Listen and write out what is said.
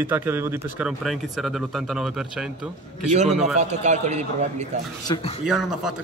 Che avevo di pescare un Prank-Kids era dell'89%. Io non ho fatto calcoli di probabilità. Io non ho fatto.